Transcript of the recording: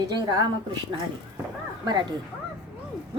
Jai Ramakrishna Hari. Marathi.